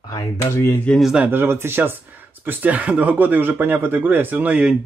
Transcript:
Ай, даже я не знаю, даже вот сейчас, спустя 2 года и уже поняв эту игру, я все равно ее